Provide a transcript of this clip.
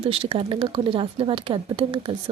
దృష్టి కారణంగా కొన్ని రాశుల వారికి అద్భుతంగా కలిసి.